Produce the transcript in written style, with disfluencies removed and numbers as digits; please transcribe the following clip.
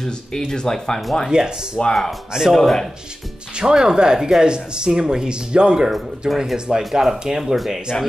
Ages like fine wine. Yes. Wow. I didn't know that. Chow Yun-fat, if you guys see him when he's younger, during his like God of Gambler days, I mean,